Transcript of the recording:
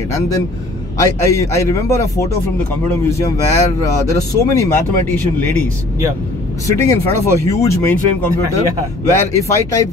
And then I remember a photo from the computer museum where there are so many mathematician ladies sitting in front of a huge mainframe computer where if I type